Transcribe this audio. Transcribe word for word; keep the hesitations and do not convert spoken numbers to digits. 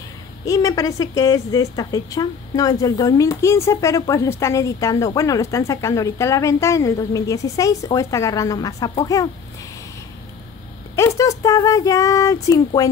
Y me parece que es de esta fecha. No, es del dos mil quince, pero pues lo están editando. Bueno, lo están sacando ahorita a la venta en el dos mil dieciséis o está agarrando más apogeo. Esto estaba ya al cincuenta.